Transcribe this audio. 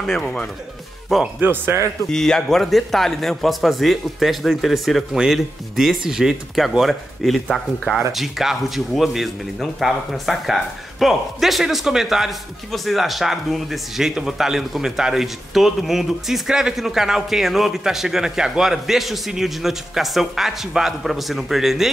Mesmo, mano. Bom, deu certo. E agora detalhe, né? Eu posso fazer o teste da interesseira com ele desse jeito, porque agora ele tá com cara de carro de rua mesmo. Ele não tava com essa cara. Bom, deixa aí nos comentários o que vocês acharam do Uno desse jeito. Eu vou estar lendo o comentário aí de todo mundo. Se inscreve aqui no canal quem é novo e tá chegando aqui agora. Deixa o sininho de notificação ativado pra você não perder nenhum